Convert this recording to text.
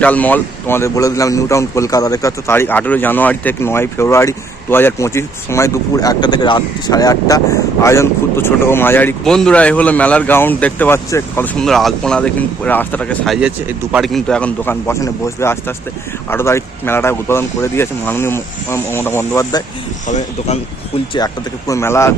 মল তোমাদের বলে দিলাম, নিউ টাউন কলকাতা। দেখতে পাচ্ছ তারিখ 18 জানুয়ারি থেকে 9 ফেব্রুয়ারি 2025, সময় দুপুর 1টা থেকে রাত 8:30। আয়োজন ক্ষুদ্র ছোট ও মাঝারি। বন্ধুরা, এই হলো মেলার গ্রাউন্ড, দেখতে পাচ্ছে কত সুন্দর আলপনা দিয়ে কিন্তু রাস্তাটাকে সাজিয়েছে। এই দুপারে কিন্তু এখন দোকান বসানে বসবে আস্তে আস্তে। 18 তারিখ মেলাটা উদ্বোধন করে দিয়েছে মাননীয় মমতা বন্দ্যোপাধ্যায়। তবে দোকান খুলছে 1টা থেকে পুরো মেলা।